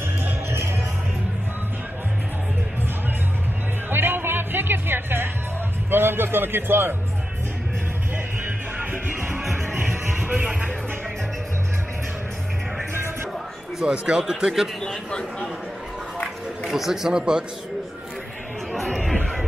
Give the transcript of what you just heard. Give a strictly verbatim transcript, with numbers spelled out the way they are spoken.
We don't have tickets here, sir. No, I'm just gonna keep trying. So I scalped the ticket for six hundred bucks.